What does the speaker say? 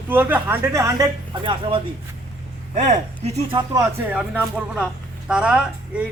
12-এ 100-এ 100 আমি আশাবাদী। হ্যাঁ, কিছু ছাত্র আছে, আমি নাম বলবো না, তারা এই।